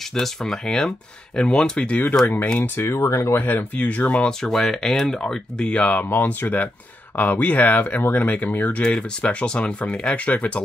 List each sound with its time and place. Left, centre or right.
0.1 s speech: centre
2.2 s speech: left
2.6 s speech: left
2.9 s speech: left
3.3 s speech: left
3.7 s speech: left
4.3 s speech: centre; by 10.6 s left